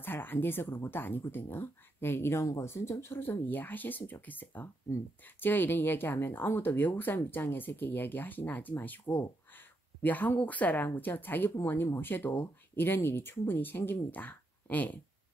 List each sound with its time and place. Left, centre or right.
0.0 s speech: left